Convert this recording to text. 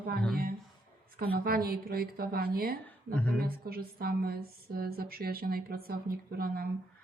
Skanowanie i projektowanie. Natomiast korzystamy z zaprzyjaźnionej pracowni, która nam